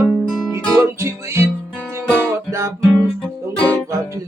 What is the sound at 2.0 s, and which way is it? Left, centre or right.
Music, centre.